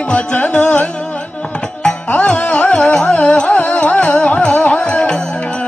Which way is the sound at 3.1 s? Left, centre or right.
Left.